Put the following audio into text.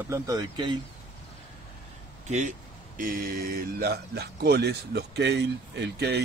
Planta de kale que las coles, los kale, el kale.